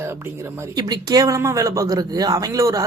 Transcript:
அப்படிங்கிற மாதிரி. இப்படி கேவலமா வேலை பார்க்கறதுக்கு அவங்கள ஒரு.